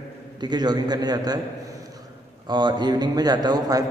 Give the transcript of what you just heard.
ठीक है, जॉगिंग करने जाता है और इवनिंग में जाता है वो 5।